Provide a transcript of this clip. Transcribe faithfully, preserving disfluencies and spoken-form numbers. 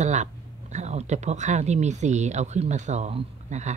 ลับเอาเฉพาะข้างที่มีสี่เอาขึ้นมาสองนะคะ